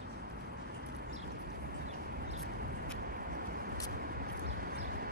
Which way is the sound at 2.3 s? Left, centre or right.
Right.